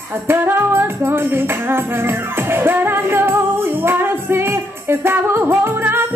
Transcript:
I thought I was gonna lose my mind, but I know you wanna see if I will hold up.